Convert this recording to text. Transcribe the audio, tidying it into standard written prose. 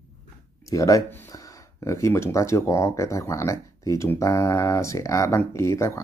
Thì ở đây khi mà chúng ta chưa có cái tài khoản này thì chúng ta sẽ đăng ký tài khoản.